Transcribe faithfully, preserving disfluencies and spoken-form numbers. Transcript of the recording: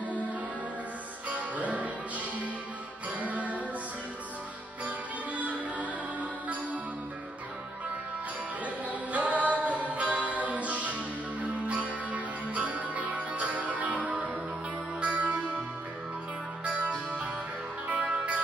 When she sits looking around in another man's shoes.